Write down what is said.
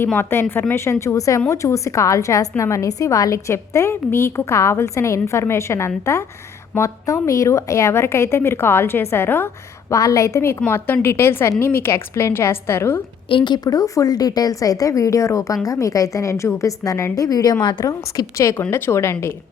ఈ మొత్తం ఇన్ఫర్మేషన్ చూసాము, చూసి కాల్ చేస్తున్నాం అనేసి వాళ్ళకి చెప్తే మీకు కావాల్సిన ఇన్ఫర్మేషన్ అంతా మొత్తం మీరు ఎవరికైతే మీరు కాల్ చేశారో వాళ్ళైతే మీకు మొత్తం డీటెయిల్స్ అన్నీ మీకు ఎక్స్ప్లెయిన్ చేస్తారు. ఇంక ఇప్పుడు ఫుల్ డీటెయిల్స్ అయితే వీడియో రూపంగా మీకైతే నేను చూపిస్తున్నానండి. వీడియో మాత్రం స్కిప్ చేయకుండా చూడండి.